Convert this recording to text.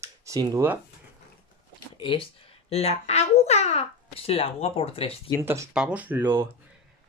Sin duda, es la aguja. Es la aguja por 300 pavos. Lo.